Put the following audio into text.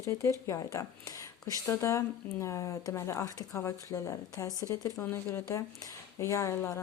Edir yayda. Qışda da deməli arktik hava kütlələri təsir edir və ona görə də yayların.